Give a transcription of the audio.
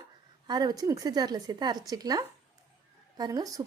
ஆற வச்சு மிக்ஸி ஜாரில் சேர்த்து அரைச்சிக்கலாம். பாருங்கள்.